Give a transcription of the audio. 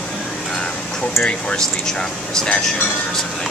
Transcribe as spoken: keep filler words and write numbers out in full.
Um, very coarsely chopped pistachio for some nice.